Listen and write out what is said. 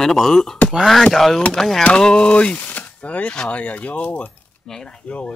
Này nó bự. Quá trời luôn cả nhà ơi. Tới thời rồi vô rồi. Ngay đây. Vô rồi.